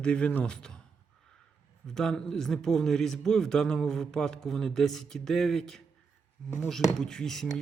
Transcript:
90. З неповною різьбою, в даному випадку вони 10,9, можуть бути 8.